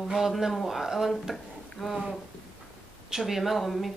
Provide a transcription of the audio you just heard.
Volebnému, len tak, čo vieme, lebo my